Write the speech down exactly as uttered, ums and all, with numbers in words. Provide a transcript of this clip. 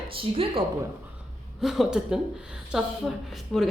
지괴가 뭐야? 어쨌든 자, 모르겠.